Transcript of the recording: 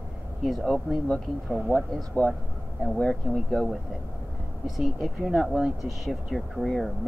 He is openly looking for what is what and where can we go with it. You see, if you're not willing to shift your career